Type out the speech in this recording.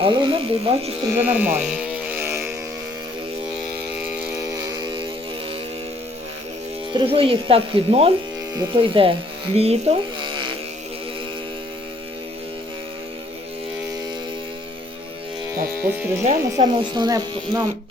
Але вона, бачу, стриже нормально. Стрижу їх так під ноль, бо то йде літо. Так, пострижемо. Саме основне нам.